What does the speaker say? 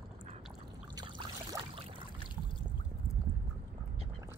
(no speech)